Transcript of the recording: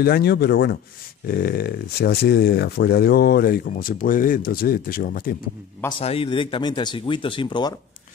El año, pero bueno, se hace afuera de hora y como se puede, entonces te lleva más tiempo. ¿Vas a ir directamente al circuito sin probar?